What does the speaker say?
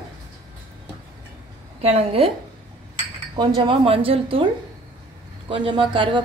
கிழங்கு, கொஞ்சமாக மஞ்சள் தூள், கொஞ்சமாக.